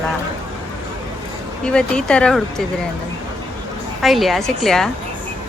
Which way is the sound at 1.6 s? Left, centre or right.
Centre.